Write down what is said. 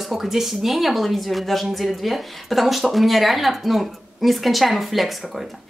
Сколько, 10 дней не было видео или даже недели две, потому что у меня реально, ну, нескончаемый флекс какой-то.